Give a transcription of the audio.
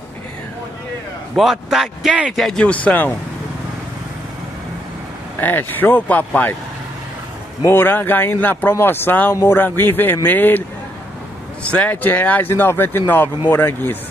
Bota quente, Edilson. É show, papai. Morango ainda na promoção, moranguinho vermelho, R$ 7,99, moranguinho.